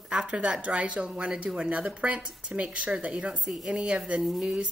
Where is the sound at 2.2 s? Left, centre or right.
Centre.